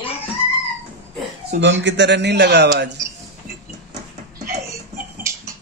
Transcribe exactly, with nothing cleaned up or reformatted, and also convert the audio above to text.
शुभम की तरह नहीं लगा आवाज।